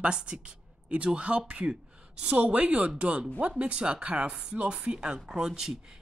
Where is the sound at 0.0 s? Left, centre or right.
Centre.